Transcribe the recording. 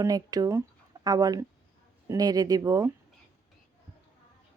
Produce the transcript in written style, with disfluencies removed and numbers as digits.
একটু আবার নেড়ে দিব।